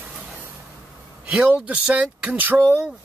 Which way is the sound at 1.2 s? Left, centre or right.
Right.